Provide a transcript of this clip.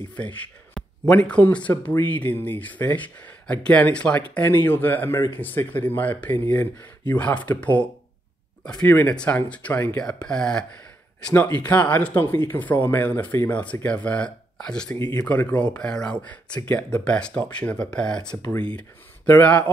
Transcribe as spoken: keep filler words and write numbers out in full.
Fish. When it comes to breeding these fish, again, it's like any other American cichlid in my opinion. You have to put a few in a tank to try and get a pair. It's not, you can't, I just don't think you can throw a male and a female together. I just think you've got to grow a pair out to get the best option of a pair to breed. There are